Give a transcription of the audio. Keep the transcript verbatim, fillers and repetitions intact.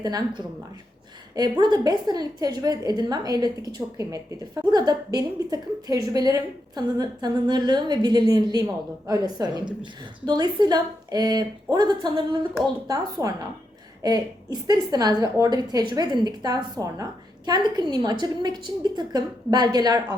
Denen kurumlar. E, Burada beş senelik tecrübe edinmem elbette ki çok kıymetliydi. Burada benim bir takım tecrübelerim, tanını, tanınırlığım ve bilinirliğim oldu. Öyle söyleyeyim. Dolayısıyla e, orada tanınırlık olduktan sonra e, ister istemez ve orada bir tecrübe edindikten sonra kendi kliniğimi açabilmek için bir takım belgeler.